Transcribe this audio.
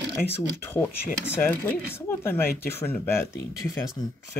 Acer with Torch yet, sadly. So what they made different about the 2013